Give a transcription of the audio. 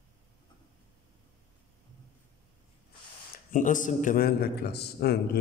نقسم كمان ل classes 1.